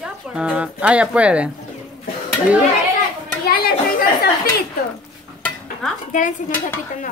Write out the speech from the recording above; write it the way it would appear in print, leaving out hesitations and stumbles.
Ah, ya puede. ¿Sí? Ya le enseñó el sapito. ¿Ah? Ya le enseñó el sapito, no.